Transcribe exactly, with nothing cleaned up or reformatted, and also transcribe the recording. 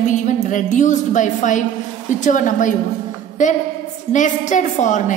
Be even reduced by five, whichever number you want. Then nested for.